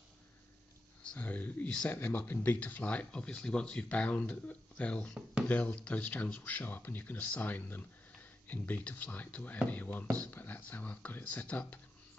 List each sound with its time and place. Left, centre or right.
1.0 s speech: left
2.0 s speech: left